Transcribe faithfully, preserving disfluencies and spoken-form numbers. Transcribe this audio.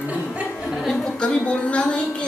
इनको कभी बोलना नहीं कि।